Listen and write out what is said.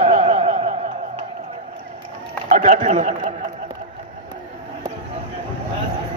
अटी।